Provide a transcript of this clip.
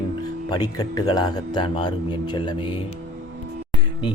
படிக்கட்டுகளாகத்தான் மாறும் என் செல்லமே. நீ.